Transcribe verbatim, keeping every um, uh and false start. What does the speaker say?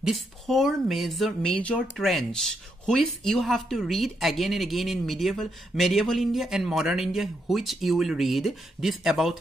These four major major trends which you have to read again and again in medieval medieval India and modern India, which you will read this about.